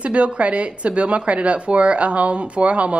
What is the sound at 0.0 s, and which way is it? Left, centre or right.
A woman's voice, right.